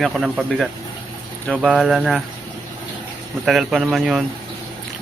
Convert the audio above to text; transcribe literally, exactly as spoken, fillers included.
Ako ng pabigat. So bahala na. Matagal pa naman yon.